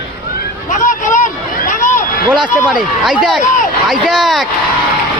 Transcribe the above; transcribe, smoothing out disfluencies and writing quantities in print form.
গোল আসতে পারে। Isaac, Isaac.